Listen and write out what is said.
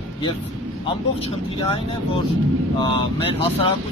Եվ ամբողջ խնդիրը այն է, որ մեր հասարակությունը